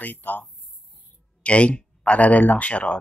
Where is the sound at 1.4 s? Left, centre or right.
Left.